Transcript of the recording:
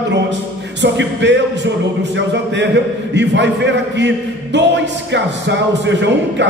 Ladrões. Só que Deus olhou dos céus à terra e vai ver aqui dois casais, ou seja, um casal.